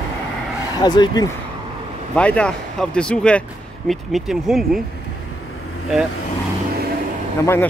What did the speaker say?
Also ich bin weiter auf der Suche mit dem Hunden nach meiner.